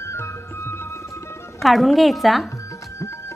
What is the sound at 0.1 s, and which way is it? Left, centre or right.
Music, left.